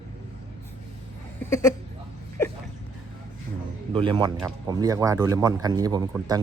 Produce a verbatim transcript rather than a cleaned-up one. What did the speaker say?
อืมโดเรมอนครับ ผมเรียกว่าโดเรมอนคันนี้ผมเป็นคนตั้ง